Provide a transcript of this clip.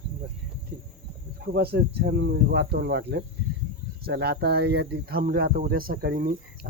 बरं, ठीक. खूप असं छान वातावरण वाटलं. चला, आता या थांबलो. आता उद्या सकाळी मी.